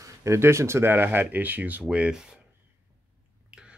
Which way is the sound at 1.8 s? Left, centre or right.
Centre.